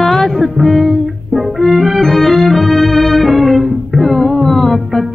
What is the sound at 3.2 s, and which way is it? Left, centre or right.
Music, centre.